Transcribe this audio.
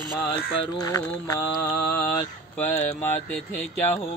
रुमाल पर रुमाल। फरमाते थे क्या हो।